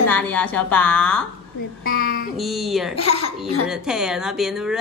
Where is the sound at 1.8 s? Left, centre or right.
Left.